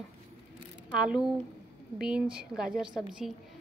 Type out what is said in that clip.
आलू, बीन्स, गाजर सब्जी।